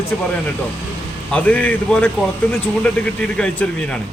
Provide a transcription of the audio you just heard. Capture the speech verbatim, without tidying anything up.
പറയാണ് കേട്ടോ. അത് ഇതുപോലെ കുളത്തുനിന്ന് ചൂണ്ടിട്ട് കിട്ടിയിട്ട് കഴിച്ചൊരു മീനാണ്.